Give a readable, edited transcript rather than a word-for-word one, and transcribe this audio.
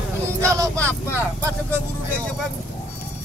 Enggak lo apa-apa. Padâ keburu deh, Bang.